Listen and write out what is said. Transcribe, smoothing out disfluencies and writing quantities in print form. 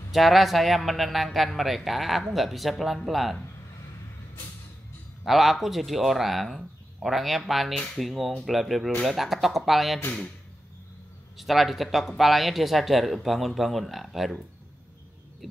Cara saya menenangkan mereka, aku nggak bisa pelan-pelan. Kalau aku jadi orang, orangnya panik, bingung, bla bla bla bla, tak ketok kepalanya dulu. Setelah diketok kepalanya dia sadar, bangun-bangun, ah, baru.